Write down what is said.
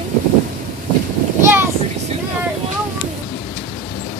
Yes. Pretty soon.